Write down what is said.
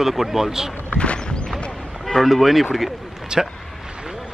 The court balls రెండు పోయినాయి ఇప్పటికి. ఛే.